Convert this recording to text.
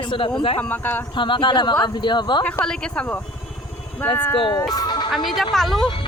ধামাকা। ধামাকা ধামাকা ভিডিঅ' হ'ব। শেষলৈকে চাব। Let's go. আমি এতিয়া পালো।